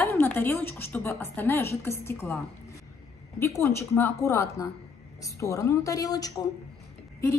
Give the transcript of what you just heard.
Ставим на тарелочку, чтобы остальная жидкость стекла. Бекончик мы аккуратно в сторону на тарелочку.